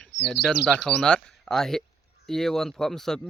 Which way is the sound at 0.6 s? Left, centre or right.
Left.